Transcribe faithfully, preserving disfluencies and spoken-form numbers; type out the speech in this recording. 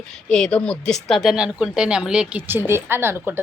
ఏదో ముద్దిస్తుందని అనుకుంటే నెమలి ఎక్కిచ్చింది అని అనుకుంటుంది.